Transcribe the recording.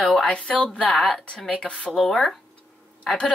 So I filled that to make a floor. I put